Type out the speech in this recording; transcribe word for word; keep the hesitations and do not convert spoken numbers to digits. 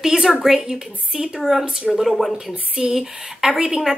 These are great. You can see through them so your little one can see everything that